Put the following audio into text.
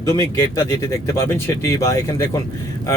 একদমই গেটটা যেটি দেখতে পাবেন সেটি, বা এখানে দেখুন।